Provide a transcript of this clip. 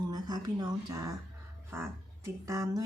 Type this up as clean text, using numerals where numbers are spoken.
นะคะ พี่น้องจ๋าฝากติดตามด้วย